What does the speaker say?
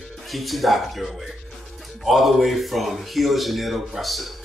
Keeps the doctor away. All the way from Rio de Janeiro, Brazil.